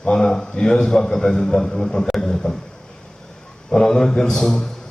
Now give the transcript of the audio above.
మన నియోజకవర్గ ప్రజల తరఫున కృతజ్ఞతలు. మనందరికీ తెలుసు,